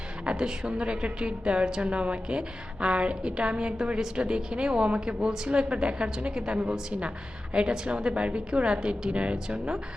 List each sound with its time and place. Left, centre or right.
0.3 s a woman's voice: centre